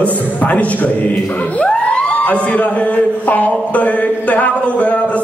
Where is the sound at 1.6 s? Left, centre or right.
Left.